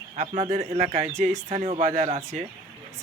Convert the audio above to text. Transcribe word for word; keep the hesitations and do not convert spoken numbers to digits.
আপনাদের এলাকায় যে স্থানীয় বাজার আছে।